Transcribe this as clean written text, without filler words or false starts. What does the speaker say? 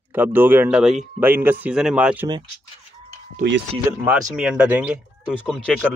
कब दोगे अंडा भाई? भाई इनका सीज़न है मार्च में, तो ये सीज़न मार्च में ही अंडा देंगे, तो इसको हम चेक कर।